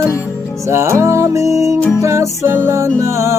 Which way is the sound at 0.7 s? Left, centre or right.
Right.